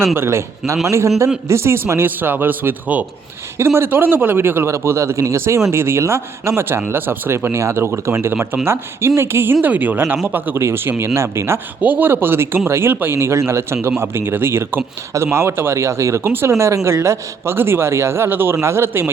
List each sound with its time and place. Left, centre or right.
0.1 s a man's voice: right
11.8 s a man's voice: right